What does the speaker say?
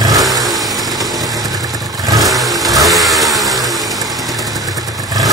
(no speech)